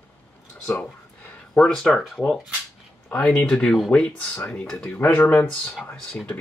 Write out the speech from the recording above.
So, where to start? Well, I need to do weights, I need to do measurements. I seem to be